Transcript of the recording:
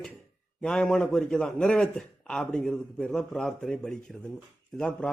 நியாயமான கோரிக்கை தான், நிறைவேற்று அப்படிங்கிறதுக்கு பேர் தான் பிரார்த்தனை பலிக்கிறதுன்னு. இதுதான்.